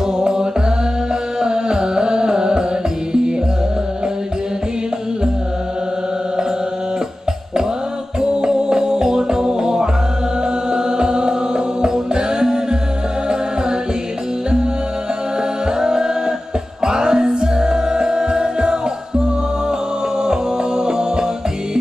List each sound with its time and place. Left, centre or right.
0.2 s music: right
8.2 s music: right
15.8 s music: right
20.2 s music: right